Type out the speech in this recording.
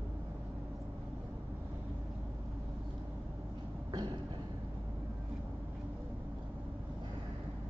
(no speech)